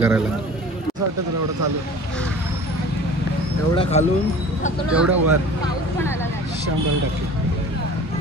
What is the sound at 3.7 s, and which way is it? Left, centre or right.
Speech, centre.